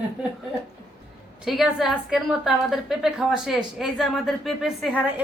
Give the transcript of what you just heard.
ঠিক আছে, আজকের মতো আমাদের পেঁপে খাওয়া শেষ। এই যে আমাদের পেঁপের চেহারা।